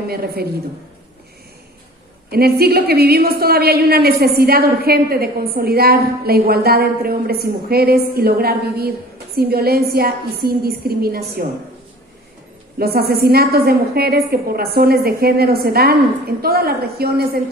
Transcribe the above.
Me he referido. En el siglo que vivimos todavía hay una necesidad urgente de consolidar la igualdad entre hombres y mujeres y lograr vivir sin violencia y sin discriminación. Los asesinatos de mujeres que por razones de género se dan en todas las regiones, en